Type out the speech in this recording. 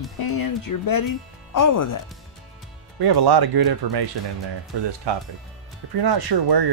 Pans, your bedding, all of that. We have a lot of good information in there for this topic. If you're not sure where your